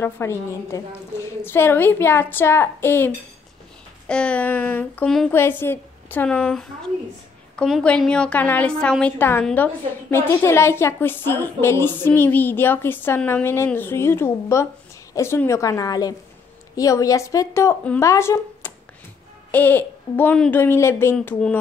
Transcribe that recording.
Fare niente. Spero vi piaccia e comunque il mio canale sta aumentando. Mettete like a questi bellissimi video che stanno avvenendo su YouTube e sul mio canale. Io vi aspetto, un bacio e buon 2021.